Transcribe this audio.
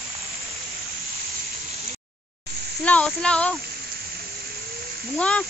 Slau, slau. Bungo.